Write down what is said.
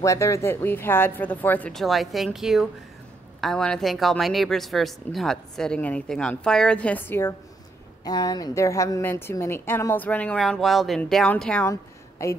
Weather that we've had for the 4th of July, thank you. I want to thank all my neighbors for not setting anything on fire this year. And there haven't been too many animals running around wild in downtown. I